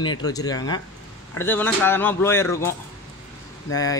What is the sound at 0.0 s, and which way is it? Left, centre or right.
Speech, centre.